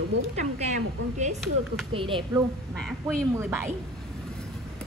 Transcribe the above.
400k một con chế xưa cực kỳ đẹp luôn, mã Q17.